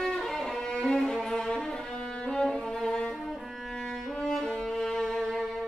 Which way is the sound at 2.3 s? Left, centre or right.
Centre.